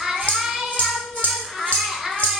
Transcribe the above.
อะไร